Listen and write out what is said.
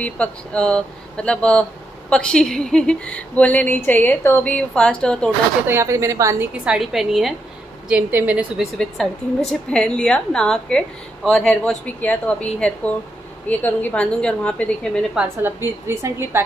मतलब पक्षी बोलने नहीं चाहिए, तो अभी फास्ट तोड़ना चाहिए। तो यहाँ पे मैंने बांधनी की साड़ी पहनी है, जेमते मैंने सुबह सुबह 3:30 बजे पहन लिया नहा के, और हेयर वॉश भी किया। तो अभी हेयर को ये करूँगी, बांधूंगी। और वहाँ पे देखिए मैंने पार्सल अभी रिसेंटली पैक।